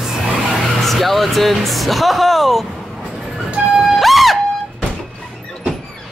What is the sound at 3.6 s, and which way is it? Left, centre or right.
Music, right.